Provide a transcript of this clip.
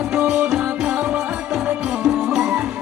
तोरा खावा।